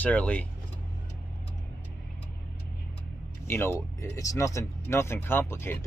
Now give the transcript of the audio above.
Necessarily, you know, it's nothing complicated.